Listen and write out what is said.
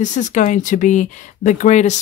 This is going to be the greatest.